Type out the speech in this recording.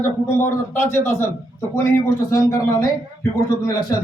कुटुंबावर जर टाच येत असेल तर कोणी ही गोष्ट सहन करणार नाही. ही गोष्ट तुम्ही लक्षात.